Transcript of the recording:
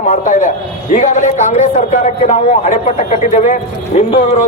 ಮಾಡ್ತಾ ಇದೆ. ಈಗಾಗಲೇ ಕಾಂಗ್ರೆಸ್ ಸರ್ಕಾರಕ್ಕೆ ನಾವು ಹಣೆಪಟ್ಟ ಕಟ್ಟಿದ್ದೇವೆ. ಹಿಂದೂ ವಿರೋಧಿ.